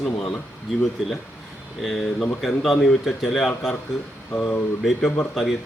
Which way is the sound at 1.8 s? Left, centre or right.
Centre.